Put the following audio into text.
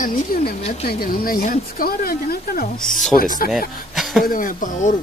20年もやったんやけど、そんな違反捕まるわけないから。そうですね。これでもやっぱおる。